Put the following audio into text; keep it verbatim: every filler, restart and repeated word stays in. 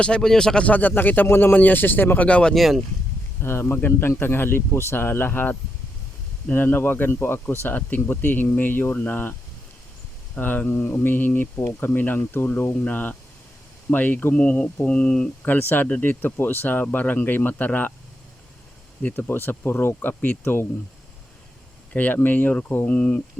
Masabi niyo sa kalsada at nakita mo naman yung sistema, kagawad, ngayon? Ah, magandang tanghali po sa lahat. Nananawagan po ako sa ating butihing mayor na ang umihingi po kami ng tulong na may gumuho pong kalsada dito po sa Barangay Matara, dito po sa Purok Apitong. Kaya Mayor, kung